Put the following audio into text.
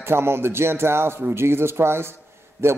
Come on the Gentiles through Jesus Christ, that